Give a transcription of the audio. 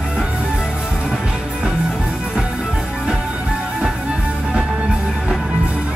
(no speech)